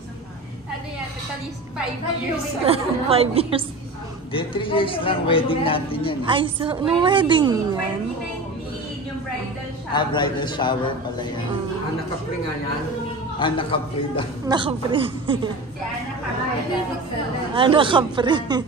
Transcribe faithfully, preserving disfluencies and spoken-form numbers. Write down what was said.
Ano yan? At least five years. Five years. Di, three years lang wedding natin yan. eh. Ay, so, no wedding yan? twenty nineteen, yung bridal shower. Ah, bridal shower pala yan. Ah, nakapre nga yan. Ah, nakapre daw. Nakapre. Si Ana Capri. Ah, nakapre.